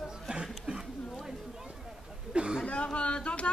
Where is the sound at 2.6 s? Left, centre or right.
Left.